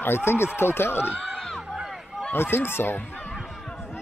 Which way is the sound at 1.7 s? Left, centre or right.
Centre.